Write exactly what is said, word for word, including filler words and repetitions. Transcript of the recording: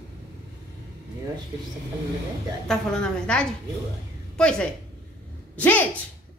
Eu acho que ele está falando a verdade. Tá falando a verdade? Eu acho. Pois é. Gente,